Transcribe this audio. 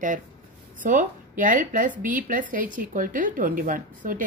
So L plus B plus H equal to 21. So